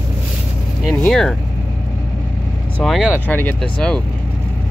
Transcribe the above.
In here. So I gotta try to get this out.